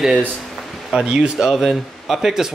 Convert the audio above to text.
It is a used oven. I picked this